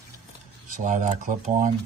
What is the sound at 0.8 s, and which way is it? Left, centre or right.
Speech, right.